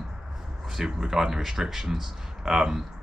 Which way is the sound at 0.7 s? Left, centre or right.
Centre.